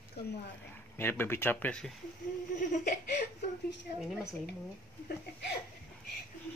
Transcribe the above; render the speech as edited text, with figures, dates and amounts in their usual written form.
Kemarin. Mirip baby capek sih. Ini mas selimut.